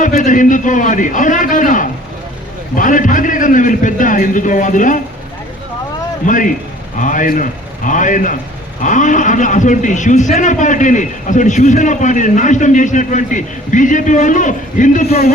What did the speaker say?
పెద్ద హిందుత్వవాది, అవునా కాదా? బాల ఠాక్రే కన్నా వీళ్ళు పెద్ద హిందుత్వవాదులా? మరి ఆయన ఆయన అటువంటి శివసేన పార్టీని నాశనం చేసినటువంటి బీజేపీ వాళ్ళు హిందుత్వ.